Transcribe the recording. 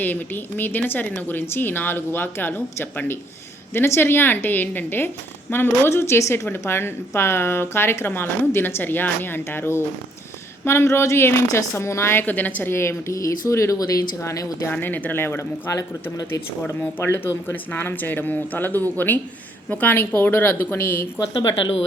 ఏమిటి? మీ దినచర్యను గురించి 4 వాక్యాలు చెప్పండి. దినచర్య అంటే ఏంటంటే మనం రోజు చేసేటువంటి కార్యక్రమాలను దినచర్య అని అంటారు. మనం రోజు ఏమేమి చేస్తాము? నా యొక్క దినచర్య ఏమిటి? సూర్యుడు ఉదయించగానే ఉదయాన్నే నిద్రలేవడము, కాలకృత్యములు తీర్చుకోవడము, పళ్ళు తోముకొని స్నానం చేయడము, తల దువ్వుకొని ముఖానికి పౌడర్ అద్దుకొని కొత్త బట్టలు.